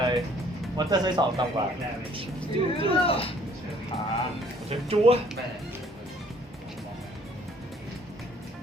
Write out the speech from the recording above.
มอนเตอร์ไซส์2ต่ำกว่า เชิญจัว แม่